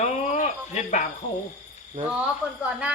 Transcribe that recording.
เฮ็ดบาปเขา นะ อ๋อ คนก่อนหน้า